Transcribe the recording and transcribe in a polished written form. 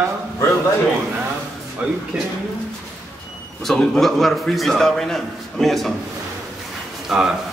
Real life. Come on now. Are you kidding me? So who got a freestyle? Freestyle right now. I mean, song. Alright.